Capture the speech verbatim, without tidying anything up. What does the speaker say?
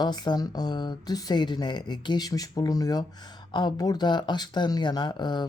Aslan e, düz seyrine geçmiş bulunuyor. Burada aşktan yana e,